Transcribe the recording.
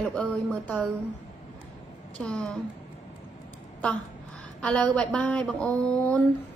លោកអើយមើលទៅចាតោះឥឡូវ bye bye បងអូន។